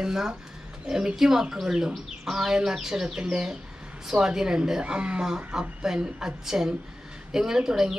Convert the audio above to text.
മിക്ക വാക്കുകളിലും ആ എന്ന അക്ഷരത്തിന്റെ സ്വാധീനമുണ്ട്. അമ്മ, അപ്പൻ, അച്ഛൻ ഇങ്ങനെ തുടങ്ങി.